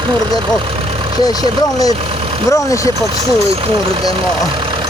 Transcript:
Kurde, bo się brony się popsuły, kurde, no.